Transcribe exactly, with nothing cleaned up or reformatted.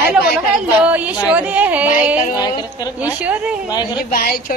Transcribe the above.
Hello बोलो, hello, ये शौर्य है, ये शौर्य है। बाय.